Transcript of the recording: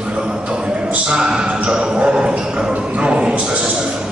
Antonio Pinossani, Giacomo Orto giocava con noi, lo stesso Stefano.